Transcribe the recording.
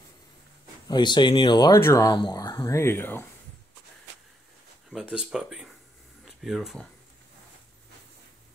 Oh, you say you need a larger armoire. There you go. How about this puppy? It's beautiful.